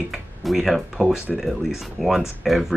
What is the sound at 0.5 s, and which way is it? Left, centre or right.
Speech, centre.